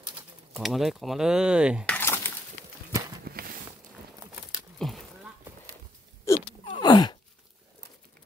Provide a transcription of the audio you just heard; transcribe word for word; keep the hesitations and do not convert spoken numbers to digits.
เกาะมาเลยเกาะมาเลย